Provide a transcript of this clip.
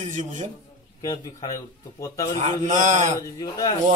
দিয়েছি বুঝেন। কেন তুই খারাপ তো পত্তা না। ওটা। ও।